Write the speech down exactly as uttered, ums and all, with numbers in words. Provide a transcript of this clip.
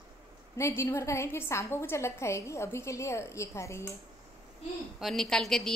नहीं, दिन भर का नहीं, फिर शाम को कुछ अलग खाएगी, अभी के लिए ये खा रही है। और निकाल के दी।